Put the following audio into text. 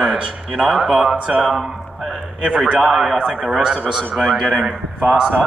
Edge, you know, but every day I think the rest of us have been getting faster.